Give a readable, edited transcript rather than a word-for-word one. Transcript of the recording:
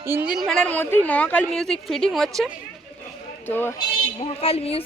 Engine ভ্যানের মধ্যেই মহাকাল music fitting হচ্ছে। তো মহাকাল মিউজিক।